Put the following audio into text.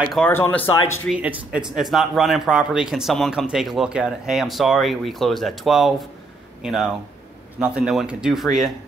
My car's on the side street. It's not running properly. Can someone come take a look at it? Hey, I'm sorry. We closed at 12. You know, nothing no one can do for you.